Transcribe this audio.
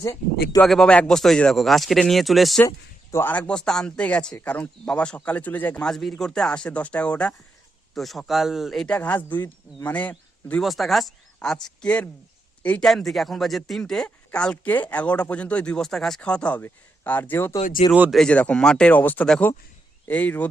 একটু আগে বাবা এক বস্তা হয়েছে দেখো ঘাস কেটে নিয়ে চলে এসছে, তো আর এক বস্তা আনতে গেছে, কারণ বাবা সকালে চলে যায় মাছ বিক্রি করতে, আসে 10টা 11টা। তো সকাল এইটা ঘাস দুই বস্তা ঘাস আজকের এই টাইম থেকে এখন বাজে 3টে, কালকে 11টা পর্যন্ত ওই 2 বস্তা ঘাস খাওয়াতে হবে। আর যেহেতু যে রোদ, এই যে দেখো মাঠের অবস্থা দেখো, এই রোদ।